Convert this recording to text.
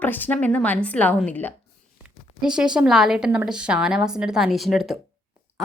പ്രശ്നം എന്ന് മനസ്സിലാവുന്നില്ല. അതിനുശേഷം ലാലേട്ടൻ നമ്മുടെ ഷാനവാസിന്റെ അടുത്ത് അനീഷിന്റെ അടുത്ത്.